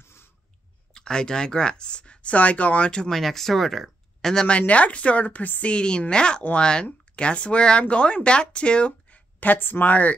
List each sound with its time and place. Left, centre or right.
0.0 s a sound: left
0.9 s speech: centre
2.9 s speech: centre
3.2 s speech: centre
4.5 s speech: left
5.7 s speech: centre
9.4 s speech: left